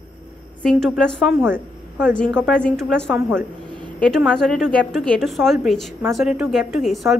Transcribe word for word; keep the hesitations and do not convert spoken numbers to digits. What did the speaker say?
Zinc two plus form হ'ল হ'ল জিংকৰ পৰা zinc two plus form হ'ল। এইটো মাজত এইটো গেপটো কি? এইটো চল্ট ব্ৰিজ। মাজত এইটো গেপটো কি? চল্ট।